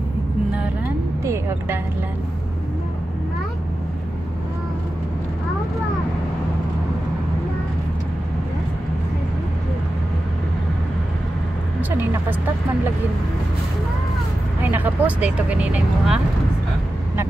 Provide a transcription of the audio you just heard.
Ignorante og dalan. Unsa ni nakastop man lagi? Ay, nakapost dito ganina mo ha?